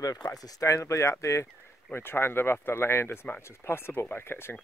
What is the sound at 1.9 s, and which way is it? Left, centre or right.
Speech, left.